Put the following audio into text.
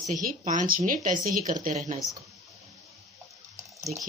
ऐसे ही 5 मिनट ऐसे ही करते रहना इसको। देखिए।